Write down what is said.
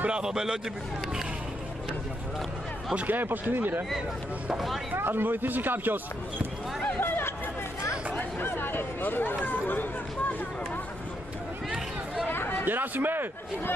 Μπράβο, Μπελόκηπη. Πώς κλείνει ρε. Ας με βοηθήσει κάποιος. Γεράσιμε!